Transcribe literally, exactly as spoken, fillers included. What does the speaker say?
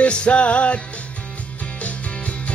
Side.